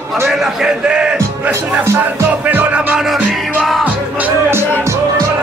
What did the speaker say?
A ver la gente, no es un asalto, pero la mano arriba. No es un asalto, pero la